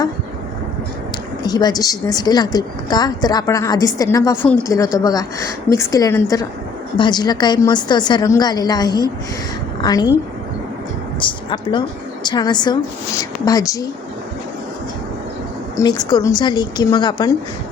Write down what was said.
ही भाजी शिजण्यासाठी लागतील का, तर आपण आधीच त्यांना वाफवून घेतलेलं होतं. बघा, मिक्स केल्यानंतर भाजीला काय मस्त असा रंग आलेला आहे आणि आपलं छान असं भाजी मिक्स करून झाली की मग आपण.